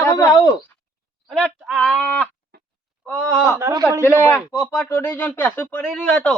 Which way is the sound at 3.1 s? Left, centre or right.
Left.